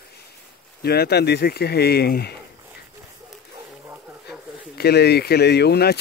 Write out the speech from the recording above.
Jonathan dice que le dio un hacha.